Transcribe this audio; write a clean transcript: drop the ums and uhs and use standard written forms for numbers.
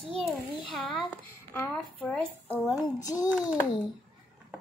Here we have our first OMG.